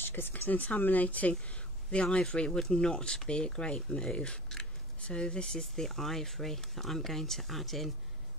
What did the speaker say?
Because contaminating the ivory would not be a great move. So this is the ivory that I'm going to add in.